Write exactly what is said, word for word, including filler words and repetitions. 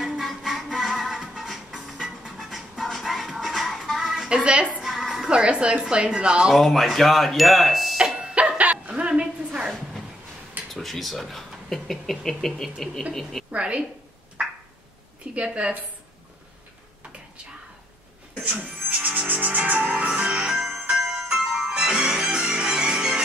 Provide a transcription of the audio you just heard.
Is this Clarissa Explains It All? Oh my god, yes! I'm gonna make this hard. That's what she said. Ready? If you get this, good job.